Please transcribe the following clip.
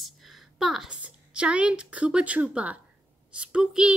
Boss, Giant Koopa Troopa. Spooky.